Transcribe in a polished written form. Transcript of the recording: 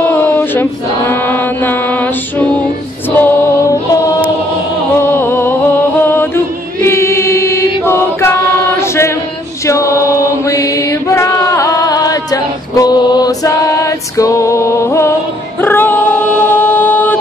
Положим за нашу свободу і покажем, що ми браття козацького роду.